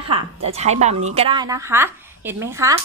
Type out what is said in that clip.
ค่ะ จะใช้แบบนี้ก็ได้นะคะ เห็นไหมคะ